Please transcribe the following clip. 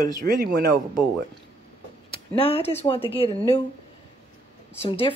Really went overboard. No, I just want to get some different.